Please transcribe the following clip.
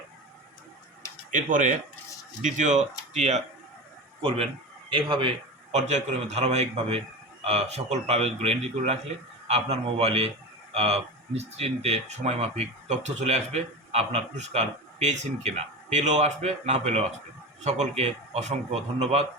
এরপরে দ্বিতীয়টি করবেন। এভাবে পর্যায়ক্রমে ধারাবাহিকভাবে সকল প্রাইভেটগুলো এন্ট্রি করে রাখলে আপনার মোবাইলে নিশ্চিন্তে সময় মাফিক তথ্য চলে আসবে, আপনার পুরস্কার পেয়েছেন কিনা, পেলেও আসবে, না পেলেও আসবে। সকলকে অসংখ্য ধন্যবাদ।